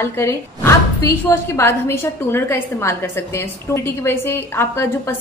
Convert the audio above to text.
करें। आप face wash के बाद हमेशा टोनर का इस्तेमाल कर सकते हैं। टोनर की वजह से आपका जो